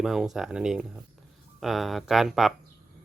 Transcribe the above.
องศานั่นเองนะครับ การปรับ